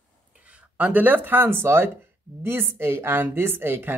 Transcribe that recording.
On the left hand side, this A and this A can